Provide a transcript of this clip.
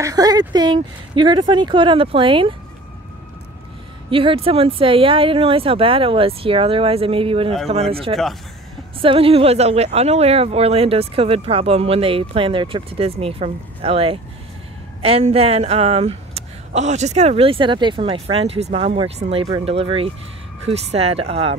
Other thing, you heard a funny quote on the plane? You heard someone say, yeah, I didn't realize how bad it was here. Otherwise, I maybe wouldn't have come on this trip. Someone who was unaware of Orlando's COVID problem when they planned their trip to Disney from LA. And then, oh, just got a really sad update from my friend whose mom works in labor and delivery, who said